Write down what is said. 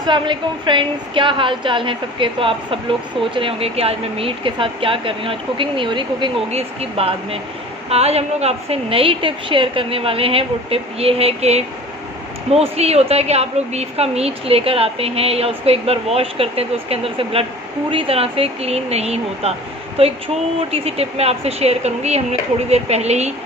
अस्सलाम वालेकुम फ्रेंड्स, क्या हाल चाल है सबके। तो आप सब लोग सोच रहे होंगे कि आज मैं मीट के साथ क्या कर रही हूँ। आज कुकिंग नहीं हो रही, कुकिंग होगी इसकी बाद में। आज हम लोग आपसे नई टिप शेयर करने वाले हैं। वो टिप ये है कि मोस्टली ये होता है कि आप लोग बीफ का मीट लेकर आते हैं या उसको एक बार वॉश करते हैं तो उसके अंदर से ब्लड पूरी तरह से क्लीन नहीं होता। तो एक छोटी सी टिप मैं आपसे शेयर करूँगी। हमने थोड़ी देर पहले ही